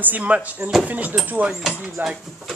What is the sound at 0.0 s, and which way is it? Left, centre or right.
Speech, right.